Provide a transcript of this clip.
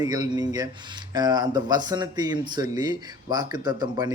நீங்கள் அந்த வசனத்தையும் சொல்லி வாக்குத்தத்தம் பண்ணி.